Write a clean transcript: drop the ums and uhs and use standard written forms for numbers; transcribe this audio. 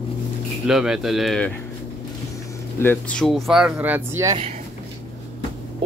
Là, ben, t'as le petit chauffage radiant.